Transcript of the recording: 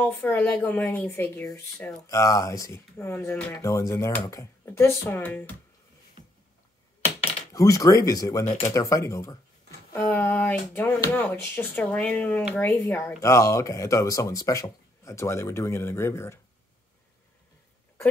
All for a Lego minifigure, so. Ah, I see. No one's in there. No one's in there? Okay. But this one. Whose grave is it when that they're fighting over? I don't know. It's just a random graveyard. Oh, okay. I thought it was someone special. That's why they were doing it in a graveyard.